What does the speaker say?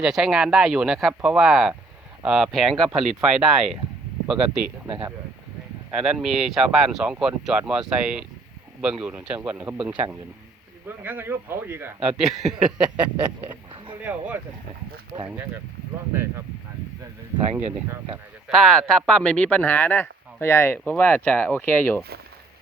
จะใช้งานได้อยู่นะครับ เพราะว่าแผงก็ผลิตไฟได้ปกตินะครับ อันนั้นมีชาวบ้านสองคนจอดมอเตอร์ไซค์เบิ่งอยู่หนุนช่างคนเขาเบิ่งช่างอยู่ เบิ่งหยังก็อยู่เผาอีกอ่ะ เอาติ มันบ่แล้วว่าซั่น ถัง ยังกับร่องได้ครับ ถังอยู่นี่ครับ ถ้าปั๊มไม่มีปัญหานะพ่อใหญ่ผมว่าจะโอเคอยู่